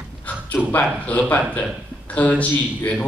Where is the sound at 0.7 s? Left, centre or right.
Centre.